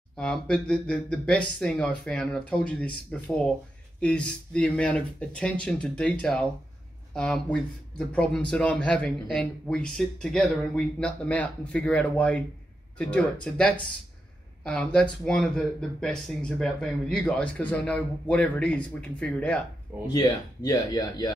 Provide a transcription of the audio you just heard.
But the best thing I found, and I've told you this before, is the amount of attention to detail with the problems that I'm having, and we sit together and we nut them out and figure out a way to do it. So that's one of the best things about being with you guys, because I know whatever it is, we can figure it out. Awesome. Yeah.